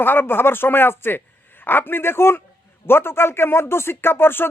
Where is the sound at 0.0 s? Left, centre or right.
Left.